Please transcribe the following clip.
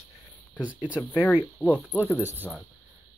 Because it's a very, look at this design.